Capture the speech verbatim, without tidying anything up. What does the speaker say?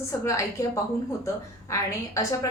सगळं आयकिया पाहून होतं आणि अशा.